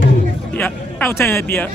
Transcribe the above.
Ya, awtanya bia.